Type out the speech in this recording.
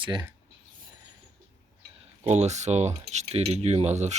Колесо 4 дюйма.